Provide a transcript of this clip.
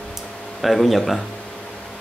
Đây của Nhật nè.